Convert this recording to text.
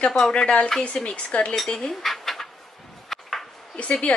का पाउडर डाल के इसे मिक्स कर लेते हैं। इसे भी।